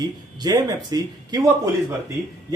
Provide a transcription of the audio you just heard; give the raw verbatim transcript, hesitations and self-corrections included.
J M F C किंवा police भरती.